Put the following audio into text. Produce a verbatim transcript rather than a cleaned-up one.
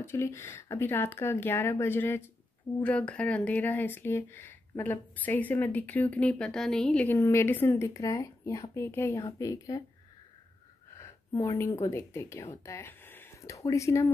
Actually अभी रात का ग्यारह बज रहे हैं, पूरा घर अंधेरा है, इसलिए मतलब सही से मैं दिख रही हूँ कि नहीं पता नहीं, लेकिन मेडिसिन दिख रहा है। यहाँ पे एक है, यहाँ पे एक है। मॉर्निंग को देखते हैं क्या होता है। थोड़ी सी ना।